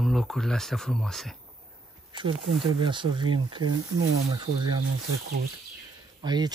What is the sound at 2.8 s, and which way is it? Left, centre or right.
Speech, centre.